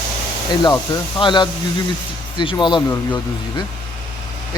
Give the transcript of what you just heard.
56. Hala düzgün bir titreşim alamıyorum gördüğünüz gibi.